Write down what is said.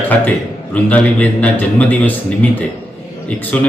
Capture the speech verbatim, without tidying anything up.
ખાતે વૃંદાલીબેનના જન્મદિવસ નિમિત્તે એકસો ને.